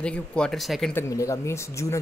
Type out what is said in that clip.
कि quarter second तक मिलेगा, मीन्स जून।